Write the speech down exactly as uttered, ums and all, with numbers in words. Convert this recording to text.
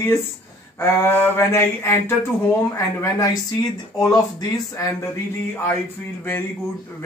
This uh, when I enter to home and when I see all of this, and really I feel very good.